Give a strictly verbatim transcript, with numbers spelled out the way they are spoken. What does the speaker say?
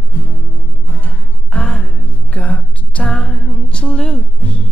I've got time to lose.